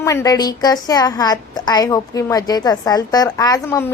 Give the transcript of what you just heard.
मंडळी, कसे आहात? I hope की मजेत असाल. तर आज मम्मी.